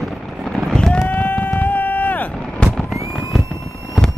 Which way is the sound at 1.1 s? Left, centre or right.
Left.